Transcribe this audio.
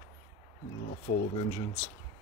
All full of engines.